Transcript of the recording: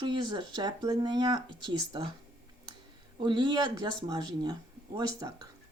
Зачеплення тіста. Олія для смаження. Ось так.